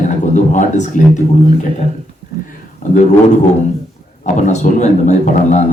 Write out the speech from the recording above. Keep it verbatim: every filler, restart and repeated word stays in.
எனக்கு வந்து ஹார்ட் டிஸ்கில் ஏற்றி கொடுங்கன்னு கேட்டார். அந்த ரோடு ஹோம். அப்போ நான் சொல்லுவேன், இந்த மாதிரி படம்லாம்.